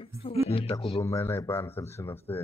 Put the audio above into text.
Ή τα κουμπωμένα οι Panthers είναι αυτοί.